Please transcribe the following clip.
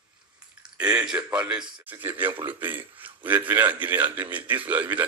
Et j'ai parlé ce qui est bien pour le pays. Vous êtes venu en Guinée en 2010, vous avez vu dans